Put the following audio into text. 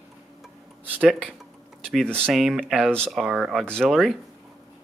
stick to be the same as our auxiliary.